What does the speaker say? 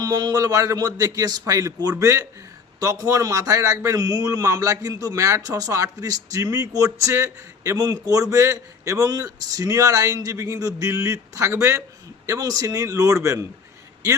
মঙ্গলবারের মধ্যে case file করবে। তখন মাথায় রাখবেন, মূল মামলা কিন্তু ম্যাট 638 টিমই করছে এবং করবে, এবং সিনিয়র আইনজীবী কিন্তু দিল্লি থাকবে এবং তিনি লড়বেন।